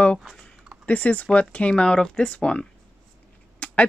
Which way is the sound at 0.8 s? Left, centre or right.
Left.